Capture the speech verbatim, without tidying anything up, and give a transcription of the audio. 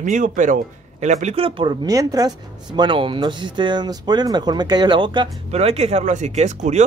Enemigo, pero en la película por mientras, bueno, no sé si estoy dando spoiler, mejor me callo la boca, pero hay que dejarlo así, que es curioso.